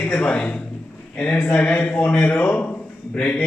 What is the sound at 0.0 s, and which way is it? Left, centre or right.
A man's voice, left.